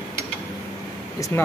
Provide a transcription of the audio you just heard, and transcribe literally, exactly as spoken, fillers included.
इसमें।